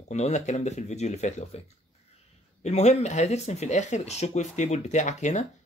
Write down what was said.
كنا قلنا الكلام ده في الفيديو اللي فات لو فاكر. المهم هترسم في الآخر ال shock wave table بتاعك هنا.